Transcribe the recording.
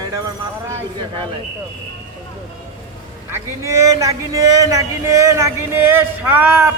এটা আবার মাছ চুরি করে খায়। নাগিনে নাগিনে নাগিনে নাগিনে সাপ।